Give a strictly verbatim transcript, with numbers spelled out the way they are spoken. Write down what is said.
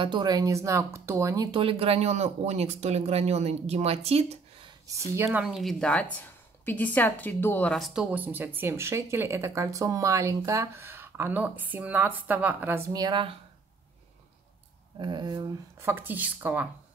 Которые я не знаю, кто они. То ли граненый оникс, то ли граненый гематит. Сие нам не видать. пятьдесят три доллара сто восемьдесят семь шекелей. Это кольцо маленькое. Оно семнадцатого размера э, фактического.